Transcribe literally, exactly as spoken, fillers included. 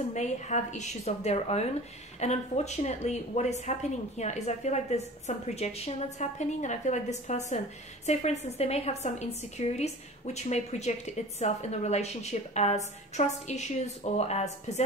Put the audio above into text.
May have issues of their own, and unfortunately what is happening here is I feel like there's some projection that's happening, and I feel like this person, say for instance, they may have some insecurities which may project itself in the relationship as trust issues or as possessiveness.